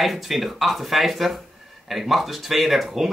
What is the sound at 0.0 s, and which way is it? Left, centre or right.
Speech, centre.